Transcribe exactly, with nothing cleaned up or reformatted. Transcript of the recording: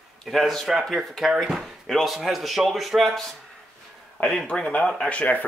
It has a strap here for carry. It also has the shoulder straps. I didn't bring them out. Actually, I forgot.